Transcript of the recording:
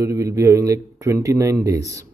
Will be having like 29 days.